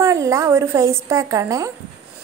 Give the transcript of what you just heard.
അല്ല, ഒരു ഫേസ് പാക്കാണ്.